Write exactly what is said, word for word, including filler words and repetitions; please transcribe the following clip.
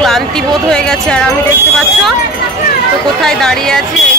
ক্লান্তি বোধ হয়ে গেছে। আর আমি দেখতে পাচ্ছ তো কোথায় দাঁড়িয়ে আছি।